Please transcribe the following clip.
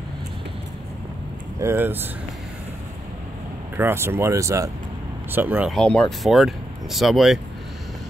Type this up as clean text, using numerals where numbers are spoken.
Is across from, what is that? Something around Hallmark Ford and Subway.